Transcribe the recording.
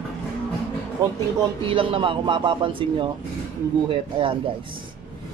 Konting-konti lang naman kung mapapansin nyo yung guhit. Ayan guys.